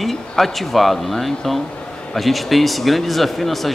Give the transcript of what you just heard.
ativado, né? Então a gente tem esse grande desafio nessa